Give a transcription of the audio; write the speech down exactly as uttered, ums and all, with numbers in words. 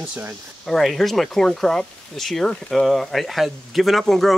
Inside. All right, here's my corn crop this year. Uh, I had given up on growing.